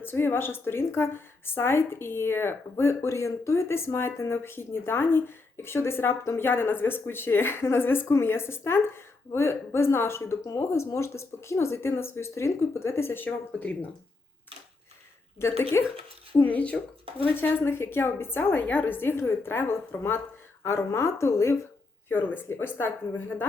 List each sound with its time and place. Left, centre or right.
0.0 s a woman's voice: left
13.5 s speech: centre
15.4 s a woman's voice: left
16.4 s a woman's voice: centre; by 21.5 s left
22.1 s a woman's voice: left